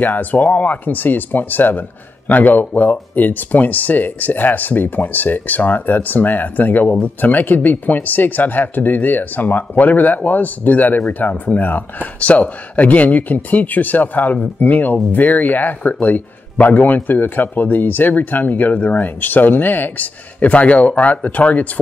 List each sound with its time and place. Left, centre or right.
0.0 s speech: left